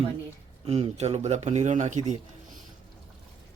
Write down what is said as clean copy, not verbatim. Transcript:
પનીર. ચલો, બધા પનીરો નાખી દઈએ.